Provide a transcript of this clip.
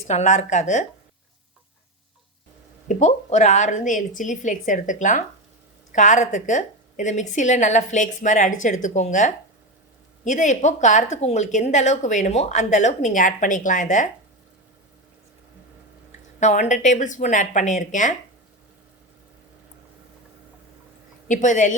நல்லா இருக்காது. இப்போது ஒரு 6லேருந்து 7 சில்லி ஃப்ளேக்ஸ் எடுத்துக்கலாம். காரத்துக்கு இதை மிக்சியில் நல்லா ஃப்ளேக்ஸ் மாதிரி அடித்து எடுத்துக்கோங்க. இதை இப்போது காரத்துக்கு உங்களுக்கு எந்த அளவுக்கு வேணுமோ அந்த அளவுக்கு நீங்கள் ஆட் பண்ணிக்கலாம். இதை நான் 1.5 table spoon add பண்ணியிருக்கேன். இப்போ இதை